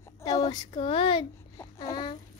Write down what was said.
That was good.